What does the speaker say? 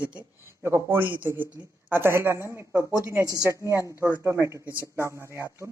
देते. एका पोळी इथं घेतली. आता ह्याला ना मी पुदिन्याची चटणी आणि थोडं टोमॅटो केचप लावणार आहे आतून.